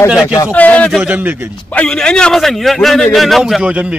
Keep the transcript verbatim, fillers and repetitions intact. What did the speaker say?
Da nake so ku zo mu je wajen mai gari. Ayo, ni ni na fasa ni na na na na Zo mu je wajen mai.